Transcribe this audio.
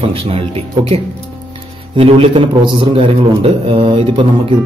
Functionality. Okay, ഇതിന്റെ ഉള്ളിൽ തന്നെ പ്രോസസ്സറും കാര്യങ്ങളും ഉണ്ട്. ഇതിപ്പോൾ നമുക്ക്.